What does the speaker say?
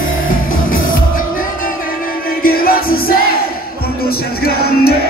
Ay, nene, nene, nene, ¿qué vas a hacer cuando seas grande?